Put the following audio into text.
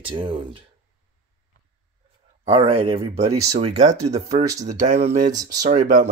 Tuned. All right, everybody. So we got through the first of the Dymonids. Sorry about